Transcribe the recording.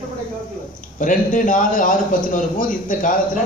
2 4 6 10 வரும்போது இந்த காலத்துல.